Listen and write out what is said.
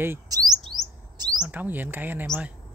Con trống gì trên cây anh em ơi.